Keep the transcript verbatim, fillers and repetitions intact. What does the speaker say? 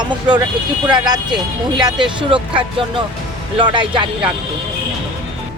সমগ্র ত্রিপুরা রাজ্যে মহিলাদের সুরক্ষার জন্য লড়াই জারি রাখব।